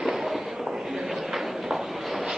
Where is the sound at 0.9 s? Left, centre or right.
Centre.